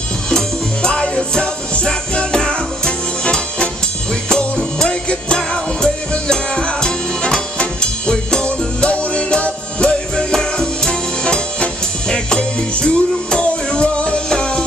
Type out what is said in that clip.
Buy yourself a shotgun now. We're gonna break it down, baby, now. We're gonna load it up, baby, now. And can you shoot 'em before you run now?